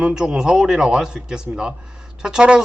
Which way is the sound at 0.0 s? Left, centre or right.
Centre.